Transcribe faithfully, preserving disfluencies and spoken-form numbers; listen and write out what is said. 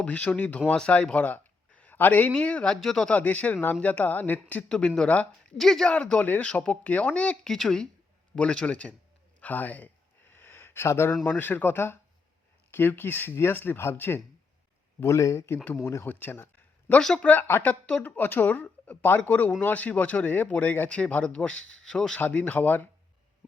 ভীষণই ধোঁয়াশায় ভরা। আর এই নিয়ে রাজ্য তথা দেশের নামজাতা নেতৃত্ববৃন্দরা যে যার দলের সপক্ষে অনেক কিছুই বলে চলেছেন। হায়, সাধারণ মানুষের কথা কেউ কি সিরিয়াসলি ভাবছেন বলে কিন্তু মনে হচ্ছে না। দর্শক, প্রায় আটাত্তর বছর পার করে উনআশি বছরে পড়ে গেছে ভারতবর্ষ স্বাধীন হওয়ার।